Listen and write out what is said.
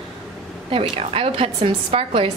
There we go. I would put some sparklers.